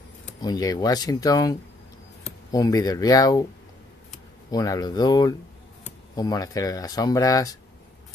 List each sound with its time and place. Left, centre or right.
0.4 s speech: centre
4.5 s speech: centre